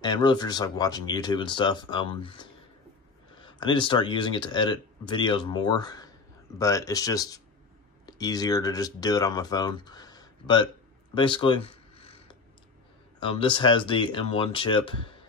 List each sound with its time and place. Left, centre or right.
0.0 s speech: centre
3.4 s speech: centre
11.1 s a sound: centre
13.2 s speech: centre